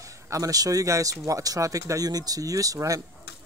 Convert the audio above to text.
I'm gonna show you guys what traffic that you need to use, right?